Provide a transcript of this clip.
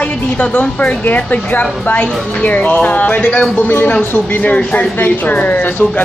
Kayo dito, don't forget to drop by here. Oh, pwede kayong bumili ng souvenir shirt dito sa Sug.